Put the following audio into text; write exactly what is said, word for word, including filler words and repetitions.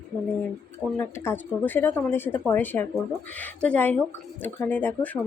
মানে অন্য একটা কাজ করবো, সেটাও তোমাদের সাথে পরে শেয়ার করব। তো যাই হোক, ওখানে দেখো।